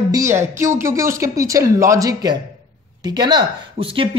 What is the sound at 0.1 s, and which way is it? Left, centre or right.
Speech, centre.